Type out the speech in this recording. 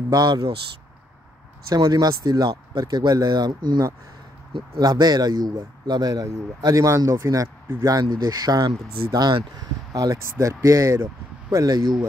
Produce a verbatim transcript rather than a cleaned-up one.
Barros. Siamo rimasti là perché quella era una, la vera Juve, la vera Juve, arrivando fino ai più grandi Deschamps, Zidane, Alex Del Piero, quella Juve.